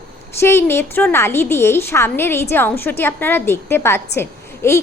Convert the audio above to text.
সেই নেত্রনালী দিয়েই সামনের এই যে অংশটি আপনারা দেখতে পাচ্ছেন, এই